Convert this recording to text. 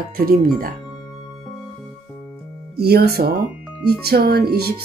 드립니다. 이어서 2024.